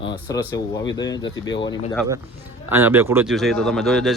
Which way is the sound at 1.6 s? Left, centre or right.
Centre.